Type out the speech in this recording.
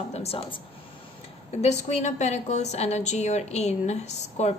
Themselves. With this Queen of Pentacles energy you're in, Scorpio.